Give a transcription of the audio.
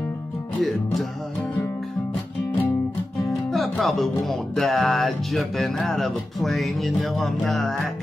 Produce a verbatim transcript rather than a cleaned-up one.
Get dark. I probably won't die jumping out of a plane. You know I'm not.